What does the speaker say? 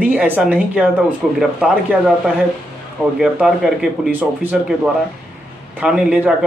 यदि ऐसा नहीं किया जाता उसको गिरफ्तार किया जाता है और गिरफ्तार करके पुलिस ऑफिसर के द्वारा थाने ले जाकर।